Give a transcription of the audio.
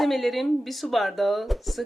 Malzemelerim: 1 su bardağı sık.